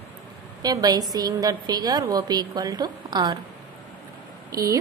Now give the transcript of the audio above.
Okay, by seeing that figure, OP equal to R. If